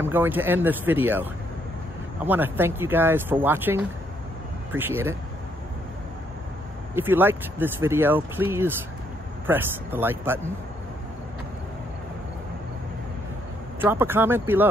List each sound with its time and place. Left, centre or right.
0.0 s speech: centre
7.0 s speech: centre
13.7 s speech: centre